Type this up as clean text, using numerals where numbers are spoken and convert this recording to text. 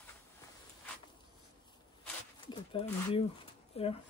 Get that in view there.